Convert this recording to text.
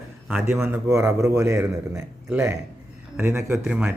ആദ്യം വന്നപ്പോൾ റബ്ബർ പോലെയായിരുന്നു ഇരുന്നത് അല്ലേ? അതിൽ നിന്നൊക്കെ ഒത്തിരി മാറ്റം.